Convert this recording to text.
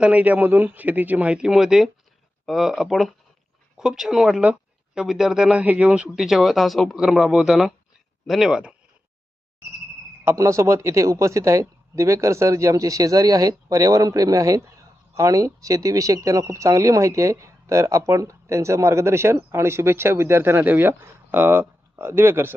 नाही, त्यामधून शेतीची माहिती मिळते. आपण खूप छान वाटलं या विद्यार्थ्यांना हे घेऊन सुट्टीच्या वेळात हा असा उपक्रम राबवताना. धन्यवाद. आपणासोबत इथे उपस्थित आहेत दिवेकर सर, जे आमचे शेजारी आहेत, पर्यावरणप्रेमी आहेत आणि शेतीविषयक त्यांना खूप चांगली माहिती आहे. तर आपण त्यांचं मार्गदर्शन आणि शुभेच्छा विद्यार्थ्यांना देऊया. दिवेकर सर.